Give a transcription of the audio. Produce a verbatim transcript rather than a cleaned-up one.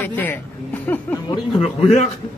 C. Memorinya banyak.